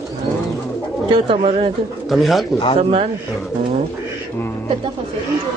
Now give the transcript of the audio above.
Teo tamin'ny maraina teo? Tamin'ny alina. Tamin'ny alina. Dia tafaverina.